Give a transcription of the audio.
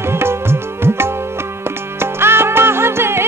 আমারে।